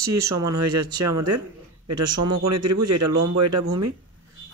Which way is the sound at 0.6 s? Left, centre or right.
Right.